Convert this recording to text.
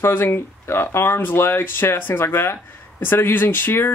Exposing arms, legs, chest, things like that. Instead of using shears,